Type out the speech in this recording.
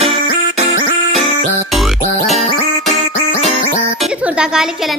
Birinci turda qalib gələn.